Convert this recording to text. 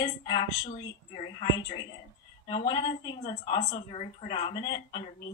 Is actually very hydrated. Now, one of the things that's also very predominant underneath